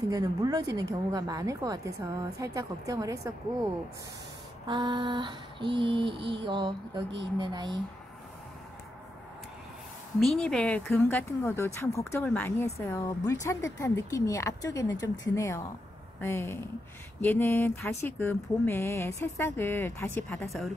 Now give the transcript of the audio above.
경우는 물러지는 경우가 많을 것 같아서 살짝 걱정을 했었고, 여기 있는 아이 미니벨 금 같은 것도 참 걱정을 많이 했어요. 물찬 듯한 느낌이 앞쪽에는 좀 드네요. 네. 얘는 다시금 봄에 새싹을 다시 받아서.